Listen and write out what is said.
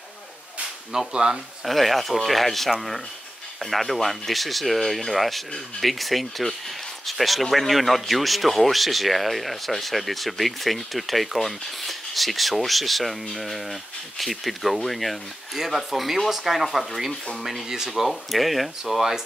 No plan. I thought you had some another one. This is, you know, a big thing to, especially when you're not used to horses. Yeah, as I said, it's a big thing to take on 6 horses and keep it going. And yeah, but for me it was kind of a dream from many years ago. Yeah, yeah. So I